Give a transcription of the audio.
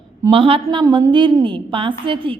મહાત્મા મંદિરની પાસેથી.